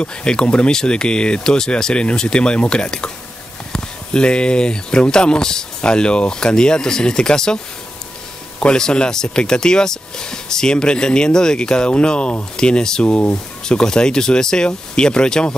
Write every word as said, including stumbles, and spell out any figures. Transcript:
El compromiso de que todo se debe hacer en un sistema democrático. Le preguntamos a los candidatos en este caso cuáles son las expectativas, siempre entendiendo de que cada uno tiene su, su costadito y su deseo, y aprovechamos.